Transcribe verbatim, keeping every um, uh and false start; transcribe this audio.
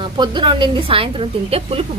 పొద్దున వండింది సాయంత్రం తింటే పులుపు.